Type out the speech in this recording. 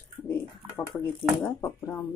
ఇది పప్పు గిత్తి కదా, పప్పు.